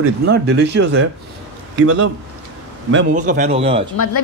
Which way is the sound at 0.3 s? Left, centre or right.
Right.